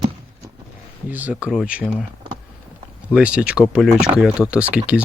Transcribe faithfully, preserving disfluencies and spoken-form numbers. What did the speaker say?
І закручуємо. Листячко, пилючку я тут оскільки.